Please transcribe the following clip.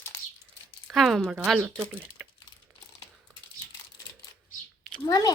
ખાવા માંડો, હાલો chocolate. Mummy.